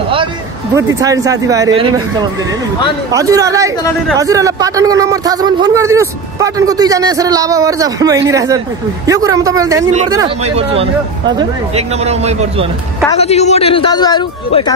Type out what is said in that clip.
बुद्धि छैन साथीभाइहरू, हेर्नु न। हजुरहरूलाई पाटनको नम्बर थाहा छ भने फोन गरिदिनुहोस्। पाटनको दुईजना यसरी लाभा भएर जापानमा हिँडिरहेछन्। यो कुरामा तपाईँहरूले ध्यान दिनु पर्दैन। हजुर, एक नम्बरमा मै पर्छु भन। कागतीको बोट हेर्नुहोस् दाजुभाइहरू। ओइ।